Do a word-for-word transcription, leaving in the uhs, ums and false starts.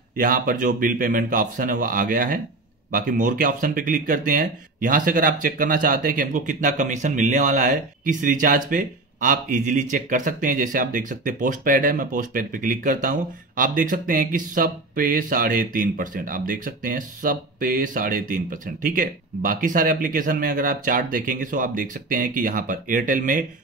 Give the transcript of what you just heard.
यहाँ पर जो बिल पेमेंट का ऑप्शन है वह आ गया है। बाकी मोर के ऑप्शन पे क्लिक करते हैं। यहाँ से अगर आप चेक करना चाहते हैं कि हमको कितना कमीशन मिलने वाला है किस रिचार्ज पे, आप इजीली चेक कर सकते हैं। जैसे आप देख सकते हैं पोस्ट पेड है, मैं पोस्ट पेड पे क्लिक करता हूं, आप देख सकते हैं कि सब पे साढ़े तीन परसेंट, आप देख सकते हैं सब पे साढ़े तीन परसेंट, ठीक है। बाकी सारे एप्लीकेशन में अगर आप चार्ट देखेंगे तो आप देख सकते हैं कि यहाँ पर एयरटेल में